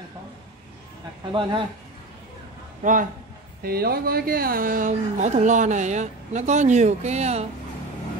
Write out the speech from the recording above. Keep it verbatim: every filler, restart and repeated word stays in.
Đặt hai bên ha. Rồi thì đối với cái uh, mẫu thùng loa này á, nó có nhiều cái uh,